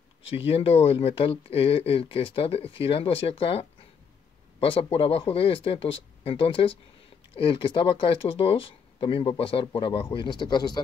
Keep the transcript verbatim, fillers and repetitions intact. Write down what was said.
Siguiendo el metal, eh, el que está girando hacia acá, pasa por abajo de este, entonces, entonces el que estaba acá, estos dos, también va a pasar por abajo. Y en este caso están